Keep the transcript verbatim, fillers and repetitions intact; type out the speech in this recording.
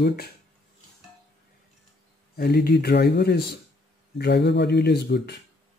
Good. L E D driver is driver module is good.